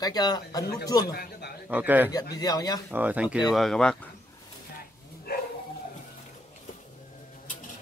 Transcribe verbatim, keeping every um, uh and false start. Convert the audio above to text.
Cách uh, ấn nút chuông. Ok. Để nhận video nhá. Rồi, thank you okay. Các bác.